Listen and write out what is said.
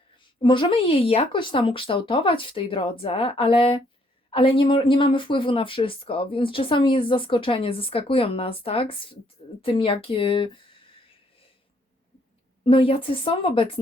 Możemy je jakoś tam ukształtować w tej drodze, ale nie mamy wpływu na wszystko, więc czasami jest zaskoczenie, zaskakują nas, tak? Z tym, jacy są wobec